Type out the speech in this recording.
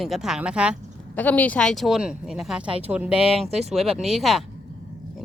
นึ่งกระถางนะคะ แล้วก็มีชายชนนี่นะคะ ชายชนแดงสวยๆแบบนี้ค่ะ